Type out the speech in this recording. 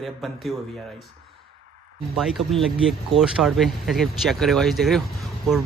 बनते हुए भी यार गाइस। बाइक अपनी लग गई है कोल्ड स्टार्ट पे, जैसे चेक करें गाइस, देख रहे हो। और।